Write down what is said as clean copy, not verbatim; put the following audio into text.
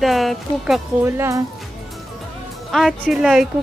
The Coca-Cola. Chilay.